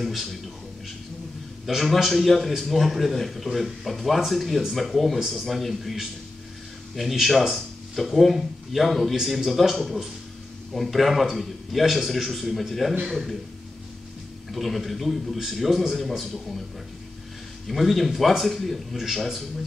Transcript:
В своей духовной жизни. Даже в нашей ятре есть много преданных, которые по 20 лет знакомы с сознанием Кришны. И они сейчас в таком явно, вот если им задашь вопрос, он прямо ответит: я сейчас решу свои материальные проблемы, потом я приду и буду серьезно заниматься духовной практикой. И мы видим, 20 лет он решает свои материальные.